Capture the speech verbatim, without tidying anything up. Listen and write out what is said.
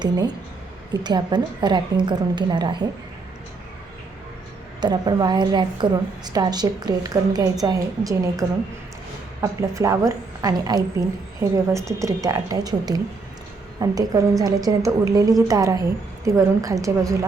पद्धतीने इथे आपण रॅपिंग करून घेणार आहे. तर आपण वायर रॅप करून star shape create करून घ्यायचा आहे, जेणेकरून आपलं फ्लावर आणि आयपिन हे व्यवस्थितरित्या अटॅच होतील. आणि ते करून झाल्याच्यानंतर उरलेली जी तार आहे ती वरून खालच्या बाजूला.